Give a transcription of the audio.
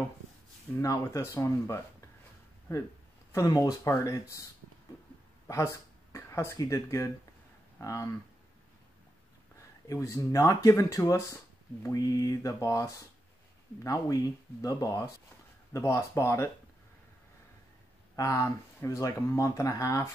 Not with this one, but for the most part, it's Husky did good. It was not given to us. We, the boss, not we, the boss. The boss bought it. It was like a month and a half.